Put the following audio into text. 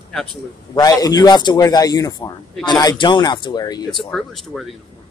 Absolutely. Right? And you have to wear that uniform. Exactly. And I don't have to wear a uniform. It's a privilege to wear the uniform.